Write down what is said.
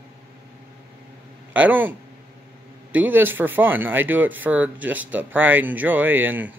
I don't do this for fun. I do it for just the pride and joy and